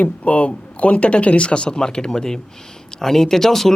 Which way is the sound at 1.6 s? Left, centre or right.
Left.